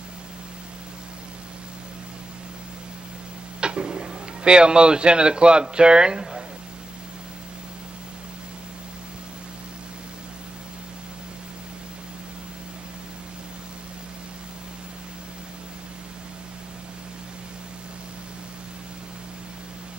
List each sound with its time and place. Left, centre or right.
3.6 s speech: right